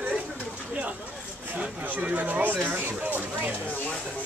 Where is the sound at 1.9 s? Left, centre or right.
Right.